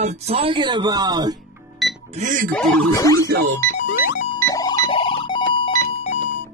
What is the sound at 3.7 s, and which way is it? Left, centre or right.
Music, left.